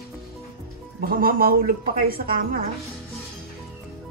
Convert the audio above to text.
Baka mamahulog pa kayo sa kama, ha?